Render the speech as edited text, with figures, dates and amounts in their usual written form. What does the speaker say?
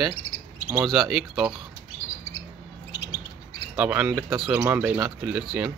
موزايك طوخ. طبعا بالتصوير ما مبينات كلش زين.